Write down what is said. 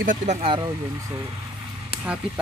Iba't ibang araw yun. So, happy.